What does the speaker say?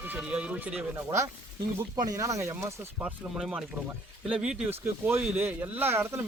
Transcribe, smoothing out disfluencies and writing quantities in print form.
செடியோ 20 செடியோ வேணா கூட நீங்கள் புக் பண்ணீங்கன்னா நாங்கள் எம்எஸ்எஸ் பார்சல் மூலியமாக அனுப்பிவிடுவோங்க. இல்லை வீட்டு யூஸ்க்கு, கோயில், எல்லா இடத்துலையும்.